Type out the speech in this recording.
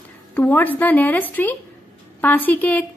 Towards the nearest tree, पास ही के एक।